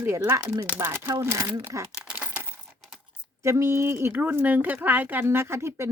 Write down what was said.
เหรียญละ1 บาทเท่านั้นค่ะ จะมีอีกรุ่นหนึ่งคล้ายๆกันนะคะ ที่เป็น